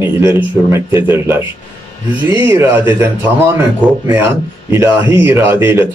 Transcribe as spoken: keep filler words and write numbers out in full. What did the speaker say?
İleri sürmektedirler. Cüz'i iradeden tamamen kopmayan ilahi iradeyle.